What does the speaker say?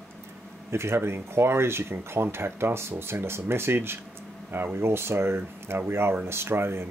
If you have any inquiries, you can contact us or send us a message. We are an Australian